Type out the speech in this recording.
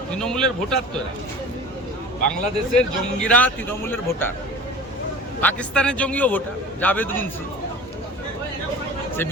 তৃণমূলের ভোটার তো এরা। বাংলাদেশের জঙ্গিরা তৃণমূলের ভোটার, পাকিস্তানের জঙ্গিও ভোটার, জাভেদ মুন্সি। সে।